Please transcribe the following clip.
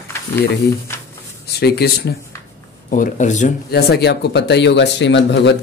ये रही श्री कृष्ण और अर्जुन। जैसा कि आपको पता ही होगा, श्रीमद् भगवत।